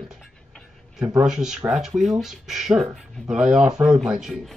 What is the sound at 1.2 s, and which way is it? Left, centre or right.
Speech, centre.